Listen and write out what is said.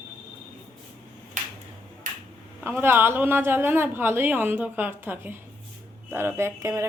আমাদের আলো না জ্বালে না ভালোই অন্ধকার থাকে। তারা ব্যাক ক্যামেরা।